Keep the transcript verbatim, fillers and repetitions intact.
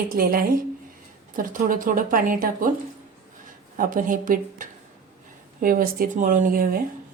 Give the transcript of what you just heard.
घेतलेलं आहे. तर थोडं थोडं पाणी टाकून आपण हे पीठ व्यवस्थित मळून घेऊया.